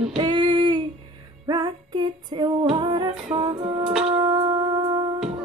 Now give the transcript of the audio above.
Rocket to waterfall.